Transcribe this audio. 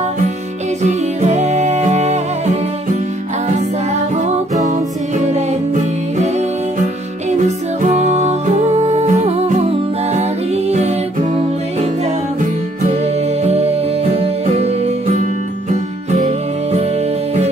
Et j'irai à sa rencontre sur les nuées, et nous serons mariés pour l'éternité.